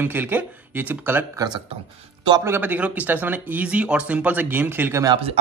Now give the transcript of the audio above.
खेल के ये चिप कलेक्ट कर सकता हूँ। तो आप लोग यहाँ पे देख रहे हो किस टाइप से मैंने ईजी और सिंपल से गेम खेल कर मैं आप